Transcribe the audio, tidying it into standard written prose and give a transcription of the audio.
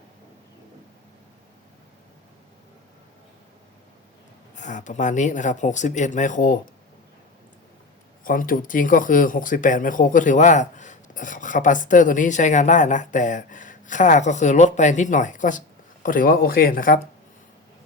ประมาณนี้นะครับ 61 ไมโคร ความจุจริงก็คือ 68 ไมโคร ก็ถือว่า capacitor ตัวนี้ใช้งานได้นะ แต่ค่าก็คือลดไปนิดหน่อย ก็ถือว่าโอเคนะครับ